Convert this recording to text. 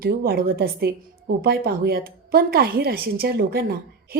वाढवत असते. उपाय पाहूयात. पण काही राशींच्या लोकांना हे